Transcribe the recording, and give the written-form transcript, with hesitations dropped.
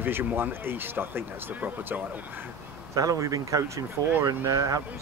Division 1 East, I think that's the proper title. So how long have you been coaching for, and how